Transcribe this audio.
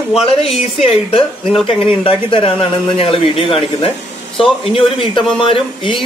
വളരെ ഈസി ആയിട്ട് നിങ്ങൾക്ക് എങ്ങനെ ഉണ്ടാക്കി തരാനാണ് ഇന്ന് ഞങ്ങൾ വീഡിയോ കാണിക്കുന്നത്. സോ ഇനി ഒരു വീട്ടമ്മമാരും ഈ